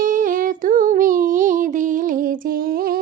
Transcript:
তুমি দিলে যে।